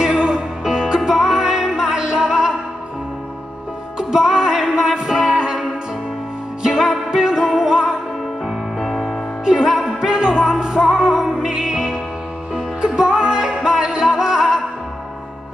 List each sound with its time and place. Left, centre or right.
0.1 s music: right
4.3 s music: right
6.6 s music: right
8.8 s music: centre
9.4 s music: centre
9.9 s music: right